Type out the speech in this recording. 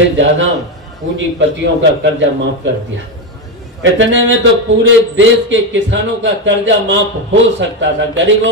ज्यादा पूंजीपतियों का कर्जा माफ कर दिया। इतने में तो पूरे देश के किसानों का कर्जा माफ हो सकता था, गरीबों।